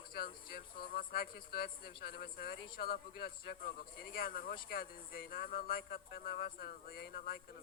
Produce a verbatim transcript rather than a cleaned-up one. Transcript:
Yalnız James olmaz. Herkes dua etsin demiş anime sever. İnşallah bugün açacak Roblox. Yeni gelenler hoş geldiniz yayına. Hemen like atmayanlar varsa aranızda yayına like'ınızı.